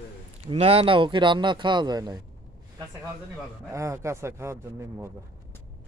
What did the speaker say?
না না, ওকে রান্না খাওয়া যায় নাই। কাঁচা খাওয়ার জন্য ভালো না? হ্যাঁ, কাঁচা খাওয়ার জন্যই মজা।